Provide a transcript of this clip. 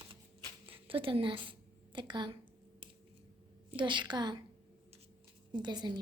Тут у нас така дошка для заміток.